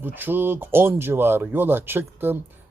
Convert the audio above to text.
9.30-10 civarı yola çıktım.